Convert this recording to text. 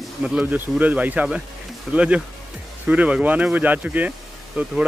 मतलब जो सूरज भाई साहब है, मतलब जो सूर्य भगवान है वो जा चुके हैं। तो थोड़ा।